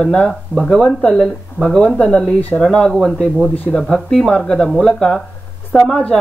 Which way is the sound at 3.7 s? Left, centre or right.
Centre.